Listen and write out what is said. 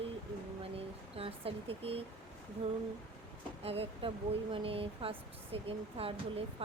মানে নার্সারি থেকেই ধরুন এক একটা বই, মানে first, second, third হলে।